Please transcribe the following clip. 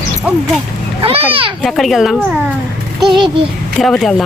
ఎక్కడికి వెళ్దాం? తిరుపతి వెళ్దాం.